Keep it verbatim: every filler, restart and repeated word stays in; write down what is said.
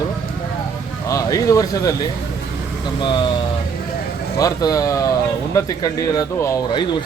ಆ ಐದು ವರ್ಷದಲ್ಲಿ ನಮ್ಮ ಭಾರತದ ಉನ್ನತಿ ಕಂಡಿರೋದು ಅವ್ರ ಐದು ವರ್ಷ.